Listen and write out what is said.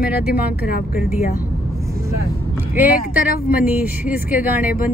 मेरा दिमाग खराब कर दिया। एक तरफ मनीष, इसके गाने बंद।